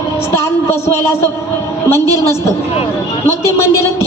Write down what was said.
स्थान बसवायला असं मंदिर नसतं, मग ते मंदिरात.